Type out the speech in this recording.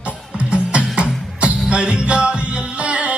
കരിങ്കാളിയല്ലേ.